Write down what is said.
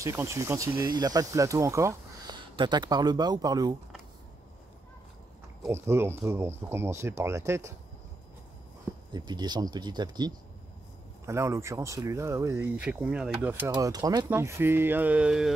Tu sais, quand il a pas de plateau encore, t'attaques par le bas ou par le haut? On peut commencer par la tête et puis descendre petit à petit. Là, en l'occurrence, celui-là, ouais, il fait combien là? Il doit faire 3 mètres, non? Il fait